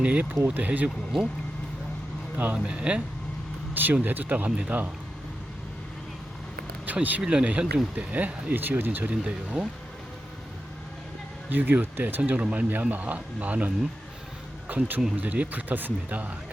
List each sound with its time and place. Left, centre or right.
0.0 s speech: right
2.4 s speech: centre
3.8 s speech: right
6.8 s speech: right
11.4 s speech: right